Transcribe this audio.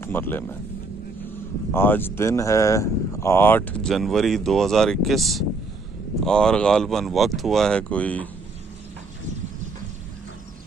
मरले में। आज दिन है 8 जनवरी 2021 और ग़ालिबन वक्त हुआ है कोई।